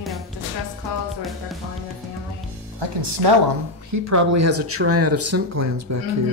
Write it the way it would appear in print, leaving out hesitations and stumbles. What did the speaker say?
Distress calls or if they're calling their family. I can smell him. He probably has a triad of scent glands back here.